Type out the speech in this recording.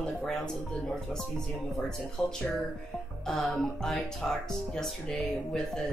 On the grounds of the Northwest Museum of Arts and Culture. I talked yesterday with a